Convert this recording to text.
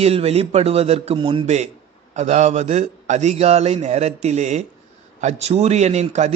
வெளிப்படுவதற்கு முன்பே, அதாவது அதிகாலை நேரத்திலே அச்சூரியனின்.